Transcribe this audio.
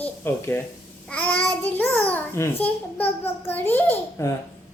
Okay. రాజులు పట్టుకొని.